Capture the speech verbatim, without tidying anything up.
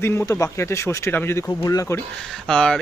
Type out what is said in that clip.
দিন মতো বাকি আছে ষষ্ঠীর, আমি যদি খুব ভুল না করি। আর।